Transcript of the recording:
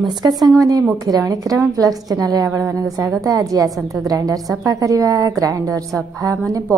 ନମସ୍କାର ସାଙ୍ଗମାନେ, ମୁଁ କ୍ଷୀରମଣି, କ୍ଷୀରମଣି ବ୍ଲଗ୍ସ ଚ୍ୟାନେଲରେ ଆପଣମାନଙ୍କୁ ସ୍ୱାଗତ। ଆଜି ଆସନ୍ତୁ ଗ୍ରାଇଣ୍ଡର ସଫା କରିବା। ଗ୍ରାଇଣ୍ଡର ସଫା ମାନେ।